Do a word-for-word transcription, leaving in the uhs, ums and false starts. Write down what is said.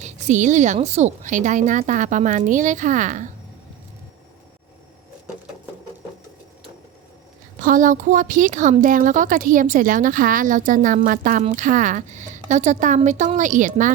สีเหลืองสุกให้ได้หน้าตาประมาณนี้เลยค่ะ พอเราคั่วพริกหอมแดงแล้วก็กระเทียมเสร็จแล้วนะคะ เราจะนำมาตำค่ะ เราจะตำไม่ต้องละเอียดมาก